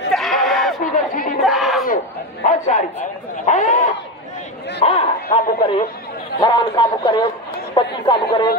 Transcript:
ها ها قابو ڪريو فرحان، قابو ڪريو پچي، قابو ڪريو.